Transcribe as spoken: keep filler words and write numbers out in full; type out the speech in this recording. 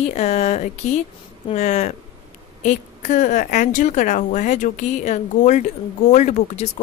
की एक एंजल खड़ा हुआ है जो कि gold gold book जिसको।